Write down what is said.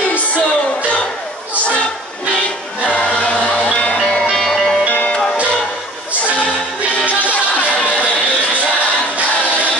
So don't stop me now. Don't stop me.